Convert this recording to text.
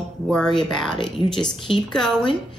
Worry about it. You just keep going.